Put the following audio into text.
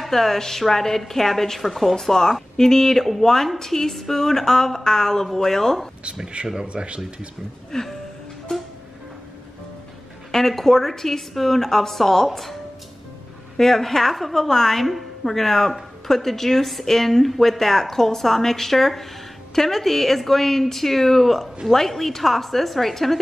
The shredded cabbage for coleslaw. You need 1 teaspoon of olive oil. Just making sure that was actually a teaspoon. And a 1/4 teaspoon of salt. We have half of a lime. We're gonna put the juice in with that coleslaw mixture. Timothy is going to lightly toss this, right, Timothy?